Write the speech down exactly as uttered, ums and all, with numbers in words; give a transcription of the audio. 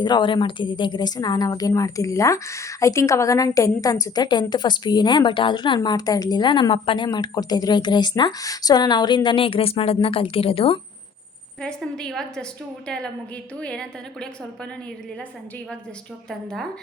ಅವರೇ ಮಾಡ್ತಿದ್ದಿದ್ದು egg rice. ನಾನು ಅವಾಗೇನು ಮಾಡ್ತಿರ್ಲಿಲ್ಲ. I think ಅವಾಗ ನಾನು ಟೆಂತ್ ಅನಿಸುತ್ತೆ, tenth first P ಯುನೇ. But ಆದರೂ ನಾನು ಮಾಡ್ತಾ ಇರಲಿಲ್ಲ, ನಮ್ಮ ಅಪ್ಪನೇ ಮಾಡಿಕೊಡ್ತಾಯಿದ್ರು ಎಗ್ ರೈಸ್ನ. ಸೊ ನಾನು ಅವರಿಂದನೇ ಎಗ್ ರೈಸ್ ಮಾಡೋದನ್ನ ಕಲ್ತಿರೋದು. ಗೈಸ್, ನಮ್ಮದು ಇವಾಗ ಜಸ್ಟು ಊಟ ಎಲ್ಲ ಮುಗೀತು. ಏನಂತಂದರೆ ಕುಡಿಯೋಕ್ಕೆ ಸ್ವಲ್ಪನೂ ನೀರಿರಲಿಲ್ಲ. ಸಂಜೆ ಇವಾಗ ಜಸ್ಟ್ ಹೋಗಿ ತಂದ.